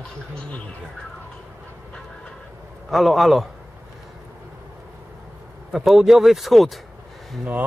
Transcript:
Alo, alo. Na południowy wschód. No.